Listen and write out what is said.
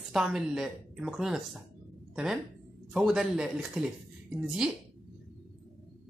في طعم المكرونه نفسها. تمام؟ فهو ده الاختلاف، ان دي.